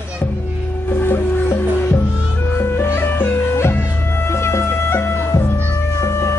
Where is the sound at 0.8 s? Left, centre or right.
Left.